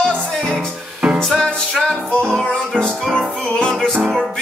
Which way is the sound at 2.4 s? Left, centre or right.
Centre.